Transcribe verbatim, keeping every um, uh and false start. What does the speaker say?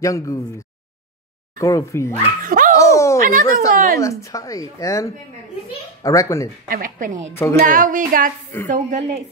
Yungoos. Scorpio. Oh, oh, another one! No, that's tight. And Araquanid. Araquanid. Now we got Solgaleo.